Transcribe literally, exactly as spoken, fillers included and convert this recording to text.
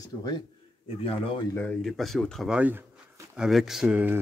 Restauré, et bien alors il, a, il est passé au travail avec ce,